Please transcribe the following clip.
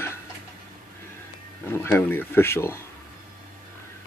I don't have any official.